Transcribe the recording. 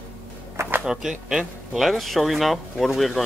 Okay, and let us show you now what we are going